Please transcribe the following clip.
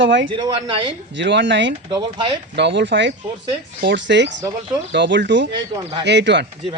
ভাই। 019 019 55 55 46 46 22 22 81 ভাই। 81। জি ভাই।